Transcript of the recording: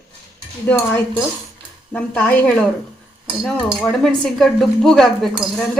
ಇದು ಆಯಿತು. ನಮ್ಮ ತಾಯಿ ಹೇಳೋರು, ಏನೋ ಒಣಮೆಣ್ಸಿನ್ಕಾಯಿ ಡುಬ್ಬುಗಾಗಬೇಕು ಅಂದರೆ.